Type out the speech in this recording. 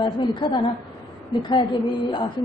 में लिखा था ना, लिखा है कि भी आखिरी।